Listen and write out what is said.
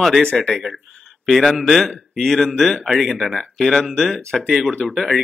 அதே சேட்டைகள். பிறந்து இருந்து அழிகின்றன, பிறந்து சக்தியை கொடுத்து விட்டு.